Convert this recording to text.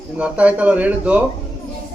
ನಿಮ್ಗೆ ಅರ್ಥ ಆಯ್ತಲ್ಲ ಅವ್ರು ಹೇಳಿದ್ದು?